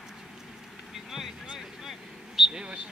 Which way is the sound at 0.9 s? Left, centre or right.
Centre.